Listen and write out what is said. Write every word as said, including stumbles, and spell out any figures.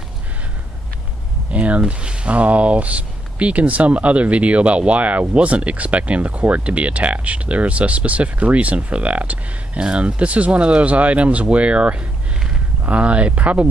And I'll speak in some other video about why I wasn't expecting the cord to be attached. There's a specific reason for that. And this is one of those items where I probably